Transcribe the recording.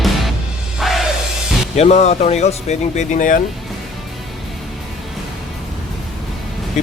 Yan mga Attorney Eagles, pwedeng pwede na yan.